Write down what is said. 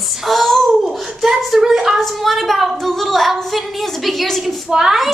Oh, that's the really awesome one about the little elephant and he has the big ears, he can fly?